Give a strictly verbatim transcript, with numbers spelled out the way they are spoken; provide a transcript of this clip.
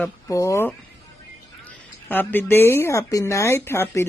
Po. Happy day, happy night, happy.